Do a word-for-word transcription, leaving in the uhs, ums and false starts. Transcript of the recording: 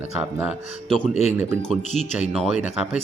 นะครับนะตัวคุณเองเนี่ยเป็นคนขี้ใจน้อยนะครับให้